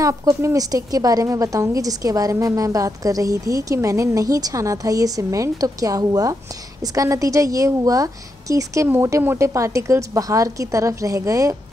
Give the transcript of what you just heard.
आपको अपनी मिस्टेक के बारे में बताऊंगी जिसके बारे में मैं बात कर रही थी कि मैंने नहीं छाना था ये सीमेंट। तो क्या हुआ, इसका नतीजा ये हुआ कि इसके मोटे मोटे पार्टिकल्स बाहर की तरफ रह गए।